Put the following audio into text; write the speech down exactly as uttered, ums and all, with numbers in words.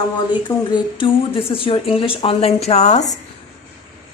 Alaikum, grade two. This is your English online class.